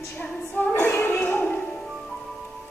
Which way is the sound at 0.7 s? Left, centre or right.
Left.